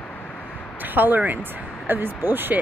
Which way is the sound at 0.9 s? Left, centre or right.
Right.